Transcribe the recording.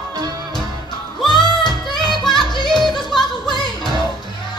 One day while Jesus was away.